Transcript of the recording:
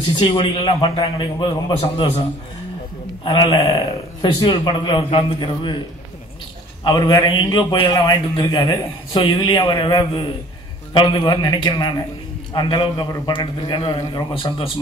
CC கொடிகளெல்லாம் பண்ணுறாங்க போது ரொம்ப சந்தோஷம். அதனால் ஃபெஸ்டிவல் படத்தில் அவர் கலந்துக்கிறது, அவர் வேறு எங்கேயோ போய் எல்லாம் வாங்கிட்டு வந்திருக்காரு. ஸோ இதுலேயும் அவர் ஏதாவது கலந்துக்குவார்னு நினைக்கிறேன் நான். அந்த அளவுக்கு அவர் படம் எடுத்திருக்காரு, அது எனக்கு ரொம்ப சந்தோஷம்.